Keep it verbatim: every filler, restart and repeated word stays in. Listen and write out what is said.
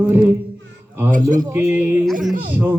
আলোকের।